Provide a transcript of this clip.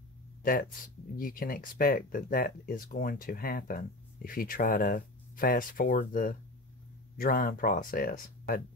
You can expect that that is going to happen if you try to fast forward the drying process.